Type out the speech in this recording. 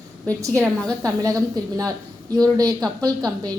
வெற்றிகரமாக தமிழகம் திரும்பினார். இவருடைய கப்பல் கம்பெனி.